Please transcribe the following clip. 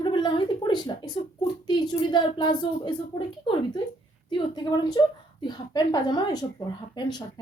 না হয় তুই পরিস না। এসব কুর্তি, চুড়িদার, প্লাজো এসব পরে কী করবি তুই? তুই ওর থেকে বরঞ্চ তুই হাফ প্যান্ট, পাজামা এসব পর, half pant, shirt.